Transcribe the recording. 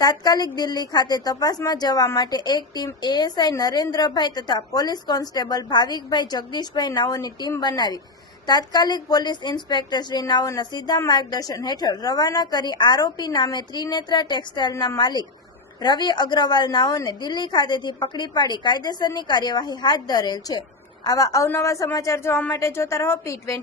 તાત્કાલિક દિલ્હી ખાતે તપાસમાં જવા માટે એક ટીમ એએસઆઈ નરેન્દ્રભાઈ તથા પોલીસ કોન્સ્ટેબલ ભાવિકભાઈ જગદીશભાઈ નાઓની ટીમ બનાવી તાત્કાલિક પોલીસ ઇન્સ્પેક્ટર શ્રી નાઓના સીધા માર્ગદર્શન હેઠળ રવાના કરી આરોપી નામે ત્રિનેત્રા ટેક્સટાઇલના માલિક રવિ અગ્રવાલ નાઓને દિલ્હી ખાતેથી પકડી પાડી કાયદેસરની કાર્યવાહી હાથ ધરેલ છે. આવા અવનવા સમાચાર જોવા માટે જોતા રહો પી.